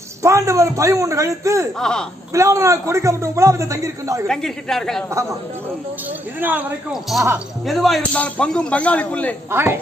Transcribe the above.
பாண்டவர் 13 கழித்து விளையாடனால் கொடுக்கப்பட்ட உபலாபத்தை தங்கியிருக்கின்றார்கள். ஆமா, இதனால் வரைக்கும் எதுவா இருந்தாலும் பங்கும் பங்காளிக்குள்ளே.